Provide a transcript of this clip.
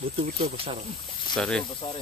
Betul-betul besar. Besar ya.